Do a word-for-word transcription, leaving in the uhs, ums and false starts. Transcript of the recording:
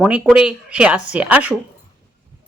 মনে করে সে আসছে, আসুক।